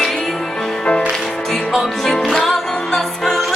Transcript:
Ти об'єднала нас.